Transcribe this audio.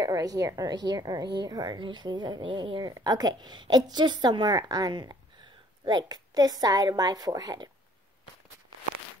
Or here, or here, or here, or here. Okay, it's just somewhere on like this side of my forehead.